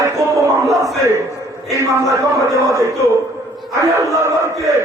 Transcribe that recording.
কত মামলা আছে, এই মামলায় তো আমরা দেওয়া যেত। আমি আল্লাহর বাড়িতে।